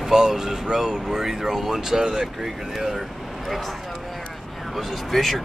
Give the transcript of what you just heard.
Follows this road, we're either on one side of that creek or the other. Creek's over there right now. Was this Fisher